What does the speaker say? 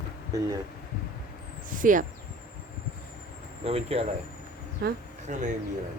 เป็นไง เสียบ แล้วมันชื่ออะไร ฮะ ข้างในมีอะไร